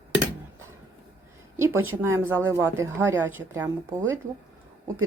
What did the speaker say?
І починаємо заливати гаряче прямо повидло. У